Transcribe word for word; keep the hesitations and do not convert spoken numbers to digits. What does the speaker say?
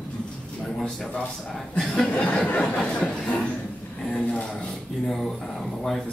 You might wanna step outside. And, uh, you know, uh, my wife is.